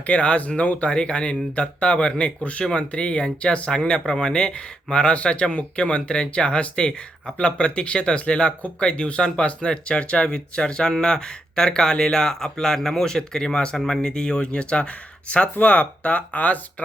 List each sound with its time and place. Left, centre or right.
0.0 s speech: left
3.8 s speech: centre; by 16.8 s left